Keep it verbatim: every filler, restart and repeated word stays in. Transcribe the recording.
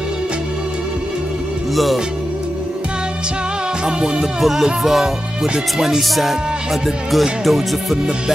Look, I'm on the boulevard with a twenty sack of the good doja from the back.